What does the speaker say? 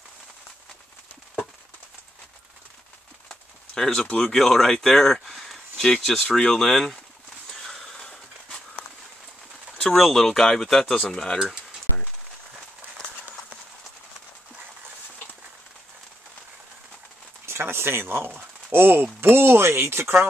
There's a bluegill right there. Jake just reeled in. It's a real little guy, but that doesn't matter. It's kind of staying low. Oh boy, it's a crown.